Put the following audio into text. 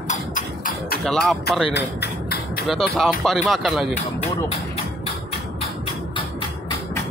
Ikan lapar ini. Udah tahu sampah dimakan lagi. Ikan bodoh.